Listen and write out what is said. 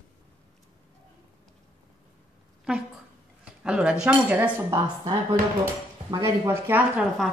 Ecco, allora diciamo che adesso basta, poi dopo magari qualche altra la faccio.